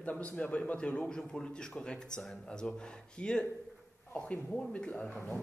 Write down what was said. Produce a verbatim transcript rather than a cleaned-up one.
Da müssen wir aber immer theologisch und politisch korrekt sein. Also hier, auch im hohen Mittelalter noch,